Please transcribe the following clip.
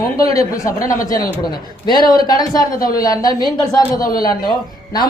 உங்களுடைய புல் சப்போர்ட்டை நம்ம சேனல் கொடுங்க. வேற ஒரு கடல் சார்ந்த தகவல்களாக இருந்தால், மீன்கள் சார்ந்த தகவல்களாக இருந்தாலும்.